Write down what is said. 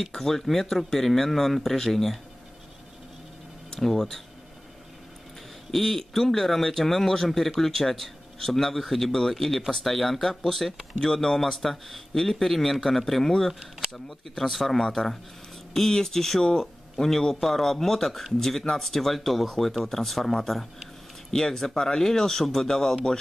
К вольтметру переменного напряжения. Вот. И тумблером этим мы можем переключать, чтобы на выходе было или постоянка после диодного моста, или переменка напрямую с обмотки трансформатора. И есть еще у него пару обмоток 19-вольтовых у этого трансформатора. Я их запараллелил, чтобы выдавал больше.